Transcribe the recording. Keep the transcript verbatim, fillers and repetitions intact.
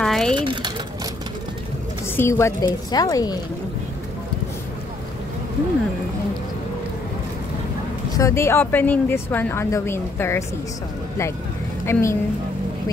To see what they're selling. Hmm. So they opening this one on the winter season. Like, I mean,